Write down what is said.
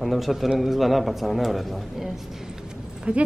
Onda šta to ne izgleda nabacano, neuredno. Jeste. Pa gdje?